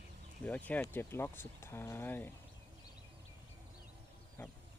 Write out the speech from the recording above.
เหลือแค่7ล็อกสุดท้าย ครับ